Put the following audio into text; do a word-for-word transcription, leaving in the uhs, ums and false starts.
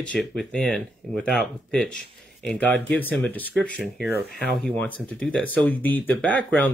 It within and without with pitch. And God gives him a description here of how he wants him to do that. So the, the background